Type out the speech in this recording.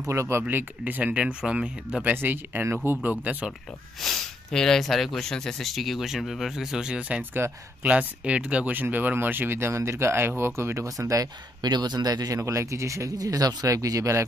Of public dissent from the passage and who broke the salt law. तो ये रहे सारे क्वेश्चन SST के क्वेश्चन पेपर के, सोशल साइंस का क्लास 8 का क्वेश्चन पेपर महर्षि विद्या मंदिर का। I hope आपको वीडियो पसंद आए। वीडियो पसंद आए तो चैनल को लाइक कीजिए, शेयर कीजिए, सब्सक्राइब कीजिए, बेल।